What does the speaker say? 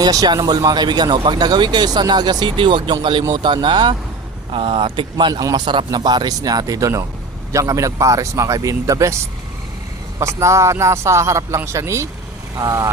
Asiana Mall, mga kaibigan, no? Pag nagawi kayo sa Naga City, huwag niyong kalimutan na tikman ang masarap na pares ni ate doon, no? Diyan kami nagpares, mga kaibigan, the best. Pas na nasa harap lang siya ni